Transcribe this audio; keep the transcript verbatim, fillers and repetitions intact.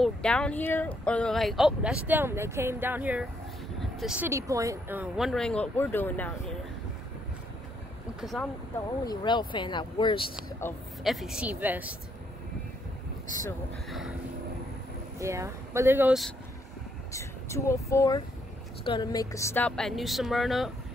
Down here, or they're like, oh, that's them. They came down here to City Point, uh, wondering what we're doing down here. Because I'm the only rail fan that wears a F E C vest. So, yeah. But there goes two oh four. It's gonna make a stop at New Smyrna.